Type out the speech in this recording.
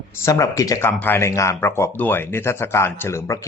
สำหรับกิจกรรมภายในงานประกอบด้วยนิทรรศการเฉลิมพระเกียรติ